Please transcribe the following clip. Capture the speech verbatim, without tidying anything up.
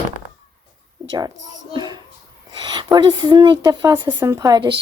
Jorts. Bu arada sizinle ilk defa sesimi paylaşıyorum.